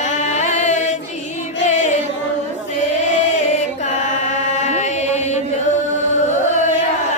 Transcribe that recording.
जीवे।